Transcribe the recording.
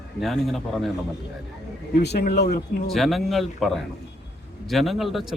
ഞാനിങ്ങനെ പറഞ്ഞ മറ്റു കാര്യം. ഈ വിഷയങ്ങളെല്ലാം ഉയർത്തുന്നത് ജനങ്ങൾ പറയണം. ജനങ്ങളുടെ ചില.